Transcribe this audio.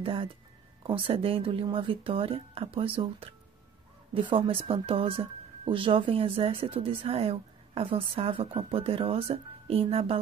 Concedendo-lhe uma vitória após outra. De forma espantosa, o jovem exército de Israel avançava com a poderosa e inabalável.